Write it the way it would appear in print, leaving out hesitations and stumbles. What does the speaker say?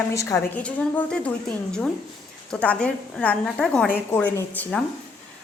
নিরামিষ খাবে, কিছুজন বলতে 2-3 জন, তো তাদের রান্নাটা ঘরে করে নিচ্ছিলাম।